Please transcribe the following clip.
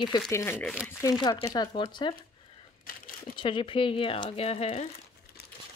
ये 1500 में, स्क्रीनशॉट के साथ व्हाट्सएप। अच्छा जी, फिर ये आ गया है।